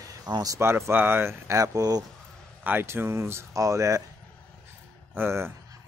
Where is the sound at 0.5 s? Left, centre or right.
Right.